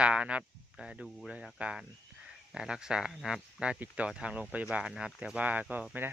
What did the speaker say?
นะครับได้ดูได้อาการ ได้รักษานะครับ ได้ติดต่อทางโรงพยาบาลนะครับ แต่ว่าก็ไม่ได้